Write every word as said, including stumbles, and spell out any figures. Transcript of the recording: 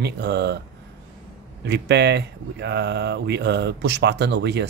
Make a repair uh, with a push button over here.